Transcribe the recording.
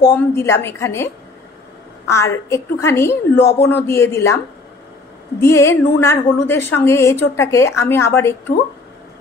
কম দিলাম এখানে, আর একটুখানি লবণও দিয়ে দিলাম। দিয়ে নুন আর হলুদের সঙ্গে এঁচোড়টাকে আমি আবার একটু